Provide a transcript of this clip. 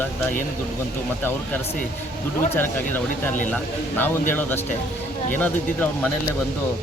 ಏನು ದುಡ್ಡು ಬಂತು ಮತ್ತು ಅವ್ರು ಕರೆಸಿ ದುಡ್ಡು ವಿಚಾರಕ್ಕಾಗಿದ್ರೆ ಹೊಡಿತಾ ಇರಲಿಲ್ಲ. ನಾವೊಂದು ಹೇಳೋದಷ್ಟೇ, ಏನಾದ್ರು ಇದ್ದಿದ್ರೆ ಅವ್ರ ಮನೆಯಲ್ಲೇ ಬಂದು.